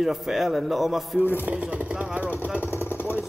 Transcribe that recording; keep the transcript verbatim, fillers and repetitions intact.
Rafael an la awm a, Fury Poison tlangah a rawn kal poison.